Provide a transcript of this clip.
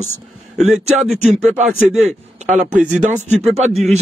Le Tchad, tu ne peux pas accéder à la présidence, tu ne peux pas diriger.